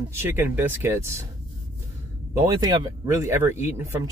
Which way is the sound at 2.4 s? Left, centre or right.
Centre.